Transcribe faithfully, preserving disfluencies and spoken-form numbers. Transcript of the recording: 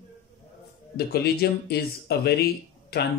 The collegium is a very